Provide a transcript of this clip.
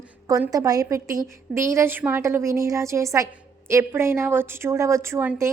కొంత భయపెట్టి ధీరజ్ మాటలు వినేలా చేశాయి. ఎప్పుడైనా వచ్చి చూడవచ్చు అంటే.